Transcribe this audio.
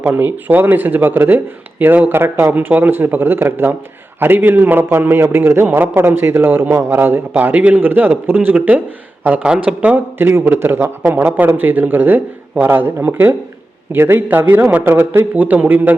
மனப்பான்மை சோதனை செஞ்சு பார்க்குறது, ஏதாவது கரெக்டாக அப்படின்னு சோதனை செஞ்சு பார்க்குறது கரெக்ட் தான். அறிவியல் மனப்பான்மை அப்படிங்கிறது மனப்பாடம் செய்தலில் வருமா? வராது. அப்போ அறிவியலுங்கிறது அதை புரிஞ்சுக்கிட்டு அதை கான்செப்டாக தெளிவுபடுத்துறது தான். அப்போ மனப்பாடம் செய்தலுங்கிறது வராது. நமக்கு எதை தவிர மற்றவற்றை புகுத்த முடியும் தான்.